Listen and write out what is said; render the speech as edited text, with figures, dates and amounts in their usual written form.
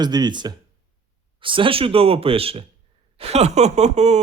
Ось дивіться. Все чудово пише. Хо-хо-хо.